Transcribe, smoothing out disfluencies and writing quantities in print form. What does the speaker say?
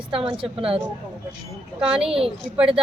ఇస్తామని చెప్పినారు. కానీ ఇప్పటిదా.